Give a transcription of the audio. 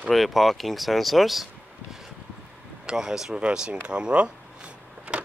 Rear parking sensors. Car has reversing camera.